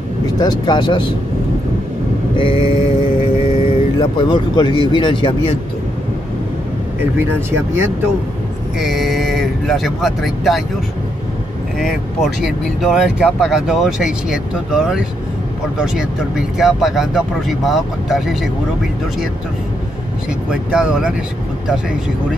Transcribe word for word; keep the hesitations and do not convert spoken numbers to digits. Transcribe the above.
Estas casas eh, la podemos conseguir financiamiento. El financiamiento eh, lo hacemos a treinta años. Eh, por cien mil dólares queda pagando seiscientos dólares, por doscientos mil queda pagando aproximado con tasa y seguro mil doscientos cincuenta dólares con tasa y seguro.